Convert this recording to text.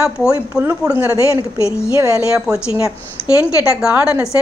போய் புல் பிடுங்கிறதே எனக்கு பெரிய வேலையாக போச்சுங்க. ஏன்னு கேட்டால் கார்டனை.